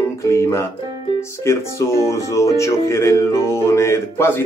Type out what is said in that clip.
Un clima scherzoso, giocherellone, quasi.